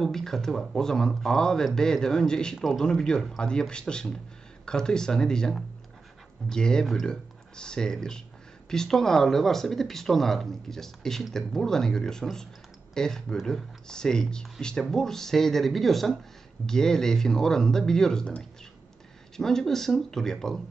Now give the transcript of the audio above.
Bu bir katı var. O zaman A ve B de önce eşit olduğunu biliyorum. Hadi yapıştır şimdi. Katıysa ne diyeceksin? G bölü S1. Piston ağırlığı varsa bir de piston ağırlığını ekleyeceğiz. Eşittir. Burada ne görüyorsunuz? F bölü S2. İşte bu S'leri biliyorsan G ile F'in oranını da biliyoruz demektir. Şimdi önce bir ısınma turu yapalım.